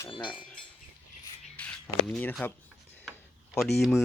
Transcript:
ด้านหน้า ฝั่งนี้นะครับ พอดีมือ